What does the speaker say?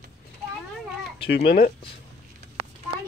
2 minutes?